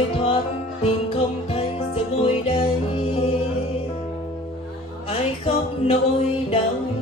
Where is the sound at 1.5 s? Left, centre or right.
Left.